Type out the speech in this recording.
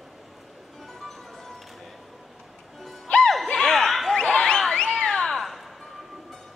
Yeah! Yeah! Yeah!